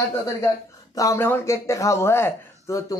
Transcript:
তাড়াতাড়ি কাট। তো আমরা এখন কেকটা খাবো। হ্যাঁ, তো।